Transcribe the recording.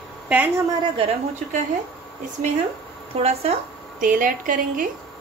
Pan हमारा गर्म हो चुका है, इसमें हम थोड़ा सा तेल ऐड करेंगे।